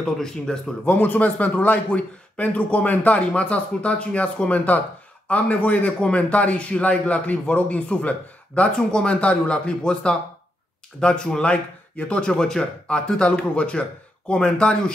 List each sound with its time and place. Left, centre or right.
0.0 s a man's voice: centre
0.8 s a man's voice: left; by 14.9 s centre